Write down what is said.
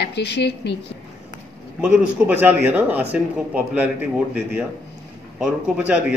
Appreciate नहीं किया। मगर उसको बचा लिया ना, आसिम को पॉपुलैरिटी वोट दे दिया और उनको बचा लिया।